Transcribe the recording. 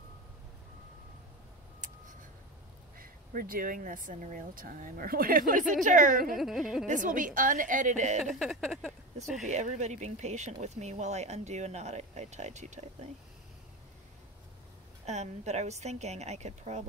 We're doing this in real time, or what is the term? This will be unedited. This will be everybody being patient with me while I undo a knot I tied too tightly. But I was thinking I could probably